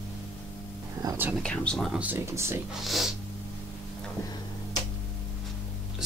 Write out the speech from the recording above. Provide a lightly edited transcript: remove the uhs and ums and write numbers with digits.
I'll turn the camera light on so you can see.